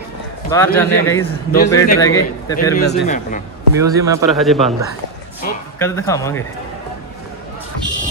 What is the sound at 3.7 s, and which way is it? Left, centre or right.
Speech, centre.